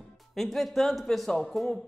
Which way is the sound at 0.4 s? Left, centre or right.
Centre.